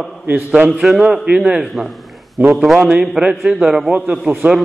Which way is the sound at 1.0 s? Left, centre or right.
Centre.